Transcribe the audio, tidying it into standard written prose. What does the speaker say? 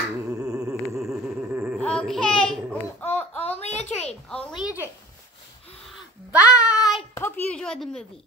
Okay, only a dream. Only a dream. Bye! Hope you enjoyed the movie.